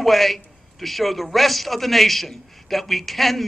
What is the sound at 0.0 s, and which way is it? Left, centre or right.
A man's voice, centre.